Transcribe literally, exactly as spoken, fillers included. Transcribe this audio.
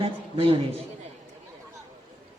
Mayuresh.